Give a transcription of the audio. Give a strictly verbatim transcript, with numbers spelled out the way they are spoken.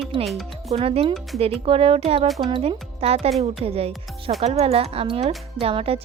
ঠিক নেই, কোনো দিন দেরি করে ওঠে, আবার কোনো দিন তাড়াতাড়ি উঠে যায়। সকালবেলা আমি ওর জামাটা।